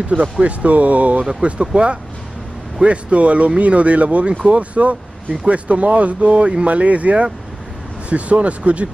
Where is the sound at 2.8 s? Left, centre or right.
Right.